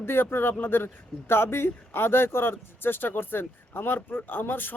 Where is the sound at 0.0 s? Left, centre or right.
Left.